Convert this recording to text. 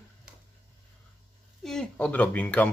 I odrobinka.